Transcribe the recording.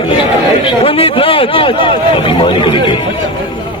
ಪುನೀತ್ ರಾಜ್. ಅಭಿಮಾನಿಗಳಿಗೆ.